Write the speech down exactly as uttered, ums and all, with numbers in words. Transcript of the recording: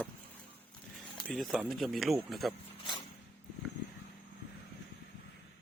ปีที่สามนี่จะมีลูกนะครับ